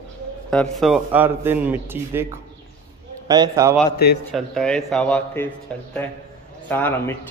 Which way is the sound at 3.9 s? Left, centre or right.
Left.